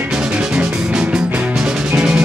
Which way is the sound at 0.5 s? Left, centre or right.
Centre.